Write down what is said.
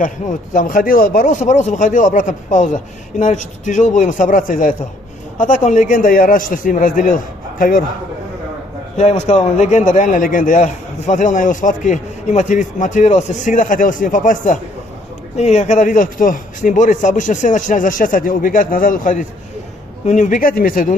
Ну, там выходил, боролся, боролся, выходил, обратно пауза. И, наверное, чуть тяжело было ему собраться из-за этого. А так он легенда, я рад, что с ним разделил ковер. Я ему сказал, он легенда, реально легенда. Я смотрел на его схватки и мотивировался, всегда хотел с ним попасться. И я когда видел, кто с ним борется, обычно все начинают защищаться от него, убегать, назад уходить. Ну, не убегать имеется в виду.